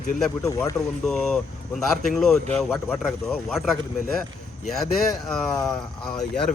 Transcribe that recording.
ಜಿಲ್ಲೆ ಬಿಟ್ಟು ವಾಟ್ರ್ ಒಂದು 6 ತಿಂಗಳು ವಾಟ್ರ್ ಹಾಕಿದ್ವು. ವಾಟ್ರ್ ಹಾಕಿದ ಮೇಲೆ ಯಾವುದೇ ಯಾರು.